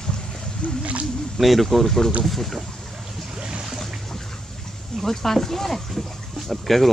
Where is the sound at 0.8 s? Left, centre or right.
Right.